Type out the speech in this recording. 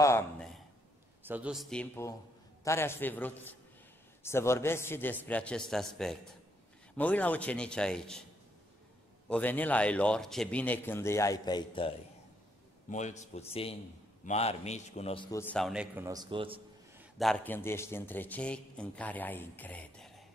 Doamne, s-a dus timpul, tare aș fi vrut să vorbesc și despre acest aspect. Mă uit la ucenici aici. O venit la ei lor, ce bine când îi ai pe ai tăi. Mulți, puțini, mari, mici, cunoscuți sau necunoscuți, dar când ești între cei în care ai încredere.